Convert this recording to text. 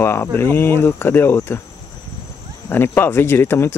Lá, abrindo. Cadê a outra? Dá nem pra ver direito, tá muito